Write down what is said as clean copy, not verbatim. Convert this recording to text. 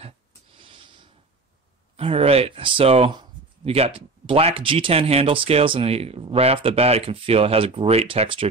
All right, so we got black G10 handle scales, and right off the bat, you can feel it has a great texture